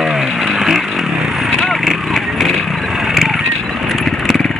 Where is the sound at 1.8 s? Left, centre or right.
Centre.